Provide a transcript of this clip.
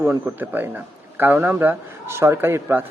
পূরণ করতে পারি না, কারণ আমরা সরকারি।